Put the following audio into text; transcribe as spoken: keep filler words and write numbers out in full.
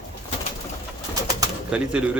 Kaliteli.